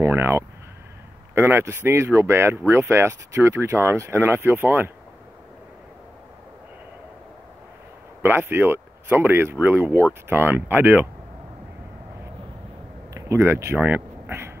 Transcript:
Torn out. And then I have to sneeze real bad, real fast, 2 or 3 times, and then I feel fine. But I feel it. Somebody has really warped time. I do. Look at that giant.